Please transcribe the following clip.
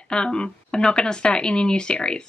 I'm not going to start any new series.